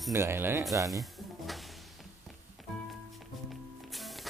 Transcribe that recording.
เหนื่อยแล้วเนี่ยด่านนี้